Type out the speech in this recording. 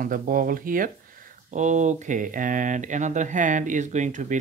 On the ball here. Okay, and another hand is going to be